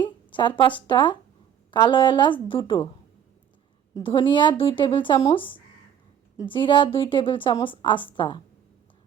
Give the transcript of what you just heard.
4-5টা, কালো এলাচ দুটো, ধনিয়া 2 টেবিল চামচ, জিরা 2 টেবিল চামচ আস্তা।